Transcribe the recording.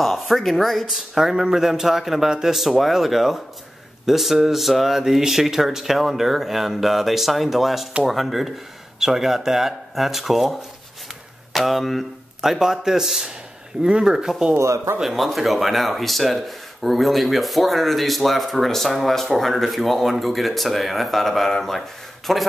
Oh, friggin' right. I remember them talking about this a while ago. This is the Shaytards calendar, and they signed the last 400, so I got that. That's cool. I bought this, remember a couple, probably a month ago by now, he said, we have 400 of these left, we're going to sign the last 400. If you want one, go get it today. And I thought about it, I'm like, 25